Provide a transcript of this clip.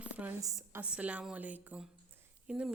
Friends, അസ്സലാമു അലൈക്കും. ഇന്ന്